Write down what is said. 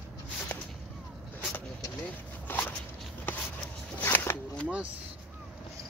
Siguro mas.